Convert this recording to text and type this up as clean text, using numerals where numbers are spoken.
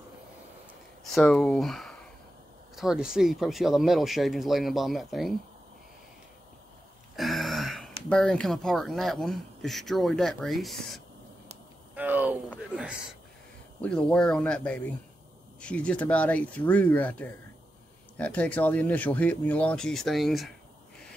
So it's hard to see. You probably see all the metal shavings laying in the bottom of that thing. Bearing come apart in that one. Destroyed that race. Oh goodness. Look at the wear on that baby. She's just about ate through right there. That takes all the initial hit when you launch these things.